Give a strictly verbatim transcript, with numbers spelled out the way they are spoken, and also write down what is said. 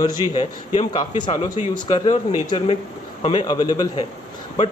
Energy है ये हम काफ़ी सालों से यूज़ कर रहे हैं और नेचर में हमें अवेलेबल है। बट।